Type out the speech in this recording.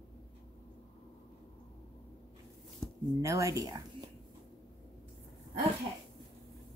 No idea. Okay.